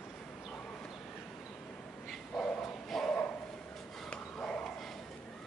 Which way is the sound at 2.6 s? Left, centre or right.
Centre.